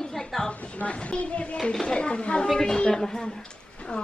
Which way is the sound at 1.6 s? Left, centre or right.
Left.